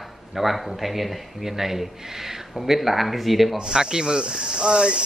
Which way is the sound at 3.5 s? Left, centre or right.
Centre.